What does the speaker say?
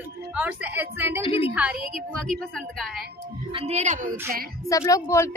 और सैंडल भी दिखा रही है कि बुआ की पसंद का है। अंधेरा बहुत है। सब लोग बोलते।